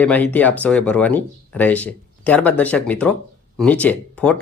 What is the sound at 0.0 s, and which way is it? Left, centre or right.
Speech, centre.